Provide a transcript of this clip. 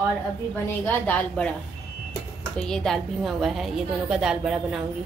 और अभी बनेगा दाल बड़ा, तो ये दाल भींगा हुआ है, ये दोनों का दाल बड़ा बनाऊंगी।